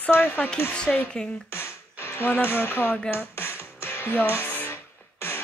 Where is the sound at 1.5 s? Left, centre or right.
Left.